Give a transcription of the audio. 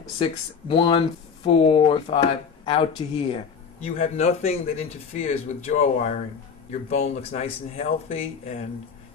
6, 1, 4, 5, out to here. You have nothing that interferes with jaw wiring. Your bone looks nice and healthy, and